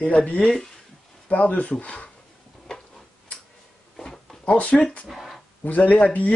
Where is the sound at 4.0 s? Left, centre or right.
Centre.